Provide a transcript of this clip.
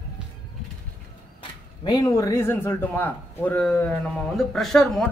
Main ஒரு reason சொல்லட்டுமா, ஒரு நம்ம வந்து ப்ரெஷர் மோட்டர்.